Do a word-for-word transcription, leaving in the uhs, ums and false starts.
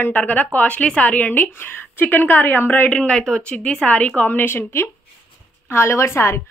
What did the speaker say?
అంటారు కదా, కాస్ట్లీ శారీ అండి. Chicken Carey embroidering అయితే వచ్చింది శారీ కాంబినేషన్కి. All over sari.